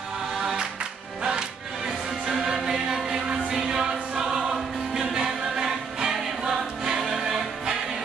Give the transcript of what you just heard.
Listen to the beat and you will see your soul. You never let anyone, never let anyone.